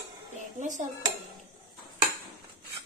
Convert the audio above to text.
Plate में सर्व कर लेंगे।